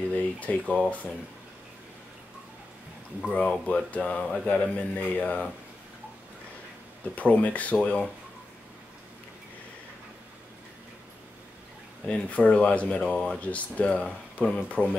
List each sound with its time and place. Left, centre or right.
0.1 s speech: left
3.3 s speech: left
7.2 s speech: left
12.1 s speech: left
13.4 s speech: left